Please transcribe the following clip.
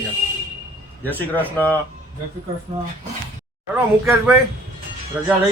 જય શ્રી કૃષ્ણ. જય શ્રી કૃષ્ણ. ચલો મુકેશભાઈ, રજા લઈ.